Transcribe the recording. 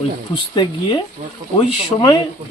ওই খুঁজতে গিয়ে ওই সময়।